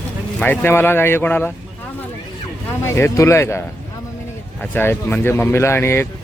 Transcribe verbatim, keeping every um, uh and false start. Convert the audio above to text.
माहीत नाही मला. नाही, हे कोणाला? हे तुला आहे का? अच्छा, एक म्हणजे मम्मीला आणि एक.